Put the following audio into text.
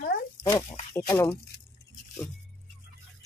Oh, itanom.